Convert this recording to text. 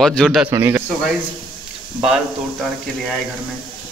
बहुत जोरदार सुनिएगा। सो गाइस बाल तोड़ ताड़ के ले आए घर में।